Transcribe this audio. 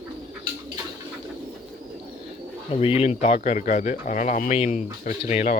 வெயிலின் தாக்கம் இருக்காது. அதனால் அம்மையின் பிரச்சனையெல்லாம்.